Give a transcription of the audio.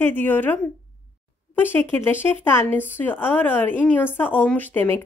Ediyorum. Bu şekilde şeftalinin suyu ağır ağır iniyorsa olmuş demek.